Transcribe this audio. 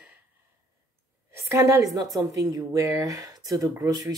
Scandal is not something you wear to the grocery